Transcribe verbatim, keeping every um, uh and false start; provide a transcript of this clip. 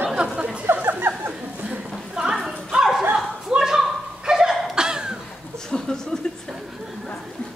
罚你二十个俯卧撑，开始。